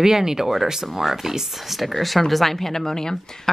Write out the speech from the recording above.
Maybe I need to order some more of these stickers from Design Pandemonium.